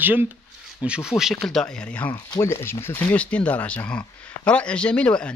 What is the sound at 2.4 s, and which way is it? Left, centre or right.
Speech, left.